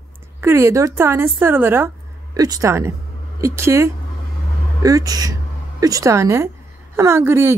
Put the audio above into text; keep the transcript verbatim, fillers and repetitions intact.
Griye dört tane, sarılara üç tane. iki, üç, üç tane. Hemen griye